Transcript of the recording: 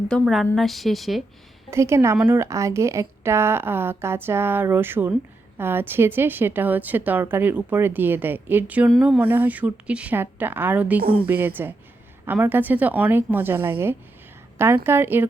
একদম রান্নার শেষে থেকে নামানোর আগে একটা কাঁচা রসুন ছেঁচে সেটা হচ্ছে তরকারির উপরে দিয়ে দেয়। এর জন্য মনে হয় শুটকির স্বাদটা আরও দ্বিগুণ বেড়ে যায়। আমার কাছে তো অনেক মজা লাগে। কার কার।